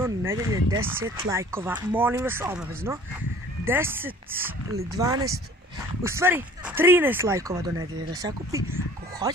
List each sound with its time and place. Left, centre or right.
0.0 s speech: centre